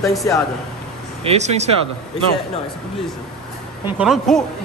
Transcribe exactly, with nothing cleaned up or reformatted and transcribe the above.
Da Enseada. Esse é o Enseada? Esse não. É, não, esse é Pugliese. Como que é o nome? Pu...